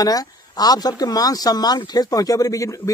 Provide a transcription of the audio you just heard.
है। आप सबके मान सम्मान के ठेस पहुंचे।